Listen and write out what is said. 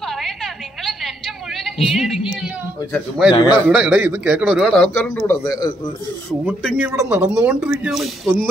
പറയണ്ട, നിങ്ങള് നെറ്റ് മുഴുവനും കീഴടക്കിയല്ലോ. ചുമ്മാ ഇവിടെ ഇവിടെ ഇത് കേൾക്കണ ഒരുപാട് ആൾക്കാരുണ്ട് ഇവിടെ. ഷൂട്ടിംഗ് ഇവിടെ നടന്നുകൊണ്ടിരിക്കുകയാണ്. ഒന്ന്.